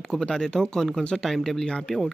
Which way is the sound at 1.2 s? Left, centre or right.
Centre.